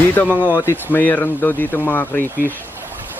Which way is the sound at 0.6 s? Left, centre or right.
Left.